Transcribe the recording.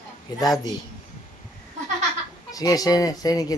Kay Daddy. Sige, send kay.